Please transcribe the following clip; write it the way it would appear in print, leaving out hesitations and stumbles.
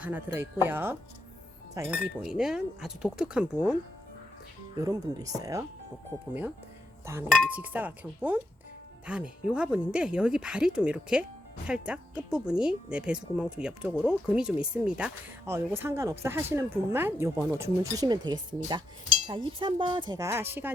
하나 들어있고요. 자, 여기 보이는 아주 독특한 분, 요런 분도 있어요. 놓고 보면 다음에 여기 직사각형 분, 다음에 요 화분인데 여기 발이 좀 이렇게 살짝 끝부분이 네, 배수구멍 쪽 옆쪽으로 금이 좀 있습니다. 요거 상관없어 하시는 분만 요 번호 주문 주시면 되겠습니다. 자, 23번 제가 시간.